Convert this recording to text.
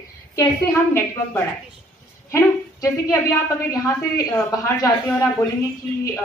कैसे हम नेटवर्क बढ़ाएं, है ना। जैसे कि अभी आप अगर यहाँ से बाहर जाते हैं और आप बोलेंगे कि